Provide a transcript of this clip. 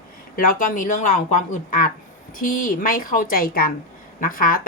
แล้วก็มีเรื่องราวของความอึดอัดที่ไม่เข้าใจกันนะคะ